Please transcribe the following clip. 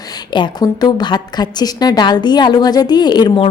এখন তো ভাত খাচ্ছিস না ডাল দিয়ে আলু ভাজা দিয়ে, এর।